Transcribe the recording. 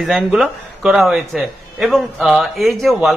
ডিজাইনগুলো করা হয়েছে। এবং এই যে ওয়াল।